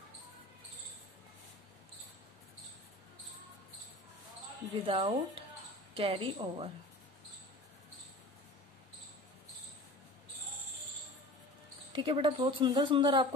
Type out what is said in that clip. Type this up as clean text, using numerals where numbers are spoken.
Without carry over. ठीक है बेटा, बहुत सुंदर सुंदर आपको।